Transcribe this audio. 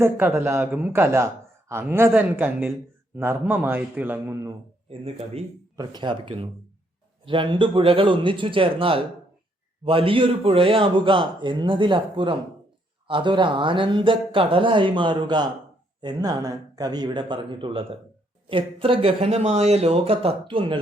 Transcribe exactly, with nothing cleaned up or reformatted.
കടലാകും കല അങ്ങതൻ കണ്ണിൽ നർമ്മമായി തിളങ്ങുന്നു എന്ന് കവി പ്രഖ്യാപിക്കുന്നു. രണ്ടു പുഴകൾ ഒന്നിച്ചു ചേർന്നാൽ വലിയൊരു പുഴയാവുക എന്നതിലപ്പുറം അതൊരാനന്ദക്കടലായി മാറുക എന്നാണ് കവി ഇവിടെ പറഞ്ഞിട്ടുള്ളത്. എത്ര ഗഹനമായ ലോകതത്വങ്ങളും.